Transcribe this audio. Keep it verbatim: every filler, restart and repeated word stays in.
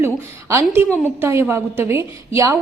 ಅಂತಿಮ ಮುಕ್ತಾಯವಾಗುತ್ತವೆ. ಯಾವ.